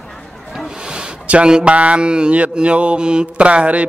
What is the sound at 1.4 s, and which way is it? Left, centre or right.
Mantra, centre.